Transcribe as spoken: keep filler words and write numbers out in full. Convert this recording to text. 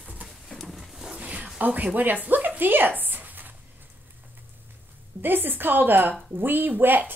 Okay, what else? Look at this. This is called a Wee Wet.